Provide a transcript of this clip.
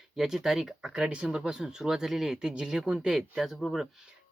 याची तारीख 11 डिसेंबरपासून सुरुवात झालेली आहे. ते जिल्हे कोणते आहेत, त्याचबरोबर.